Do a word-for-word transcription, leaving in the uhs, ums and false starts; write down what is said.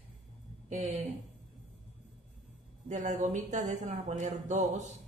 Eh, de las gomitas de esas vamos a poner dos.